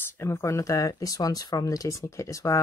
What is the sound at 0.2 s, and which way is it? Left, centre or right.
Speech, left.